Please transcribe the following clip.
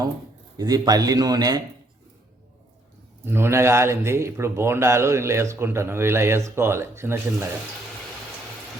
ఇది పల్లి నూనె. నూనె కాలింది. ఇప్పుడు బోండాలు ఇలా వేసుకుంటాను. ఇలా వేసుకోవాలి చిన్న చిన్నగా.